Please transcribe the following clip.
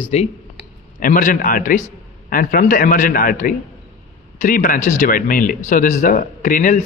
The emergent arteries, and from the emergent artery three branches divide mainly. So this is the cranial